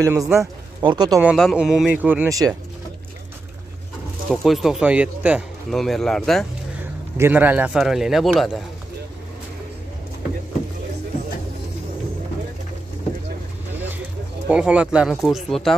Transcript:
Avtomobilimizni orqa tomondan umumiy ko'rinishi 997 nomerlarda generalniy оформление bo'ladi. Pol holatlarini ko'rsatib o'tamiz.